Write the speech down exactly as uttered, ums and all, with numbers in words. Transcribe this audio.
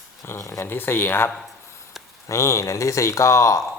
นี่เหรียญที่สี่นะครับ นี่เหรียญที่สี่ก็